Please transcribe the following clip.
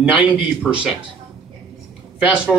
90%. Fast forward.